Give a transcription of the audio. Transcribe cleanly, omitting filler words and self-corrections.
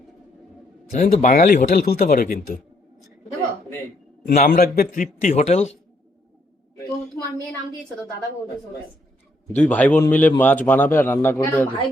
তুমি কিন্তু বাঙালি হোটেল খুলতে পারো কিন্তু। দেবো? নাম রাখবে তৃপ্তি হোটেল। তোমার মেয়ে নাম দিয়েছো তো দাদা বৌদি হোটেল। দুই ভাই বোন মিলে মাছ বানাবে আর রান্না করবে। ভাই।